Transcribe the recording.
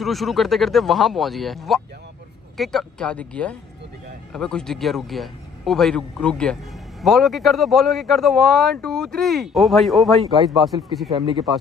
शुरू शुरू करते करते वहां पहुंच गया है। क्या दिख गया है? अबे कुछ दिख गया, रुक गया है। ओ भाई रुक गया। बॉल को किक कर दो, बॉल को किक कर दो। 1 2 3। ओ भाई, ओ भाई। गाइस बासिल किसी फैमिली के पास।